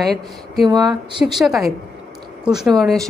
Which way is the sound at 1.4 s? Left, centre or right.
Centre.